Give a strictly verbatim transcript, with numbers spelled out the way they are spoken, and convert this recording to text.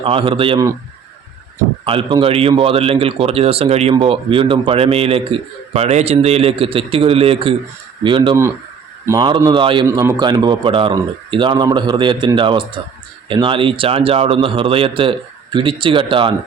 ആ ഹൃദയം അല്പം കഴിയുമ്പോൾ, അതല്ലെങ്കിൽ കുറച്ച് ദിവസം കഴിയുമ്പോൾ വീണ്ടും പഴമയിലേക്ക്, പഴയ ചിന്തയിലേക്ക്, തെറ്റുകളിലേക്ക് വീണ്ടും മാറുന്നതായും നമുക്ക് അനുഭവപ്പെടാറുണ്ട്. ഇതാണ് നമ്മുടെ ഹൃദയത്തിന്റെ അവസ്ഥ. എന്നാൽ ഈ ചാഞ്ചാടുന്ന ഹൃദയത്തെ പിടിച്ചു കെട്ടാൻ.